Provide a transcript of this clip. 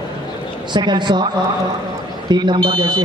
Second shot 3 number Jersey.